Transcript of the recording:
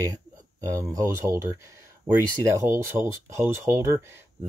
Hose holder. Where you see that hose holder,